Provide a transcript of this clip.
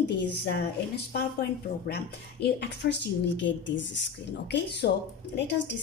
This MS PowerPoint program, at first you will get this screen. Okay, so let us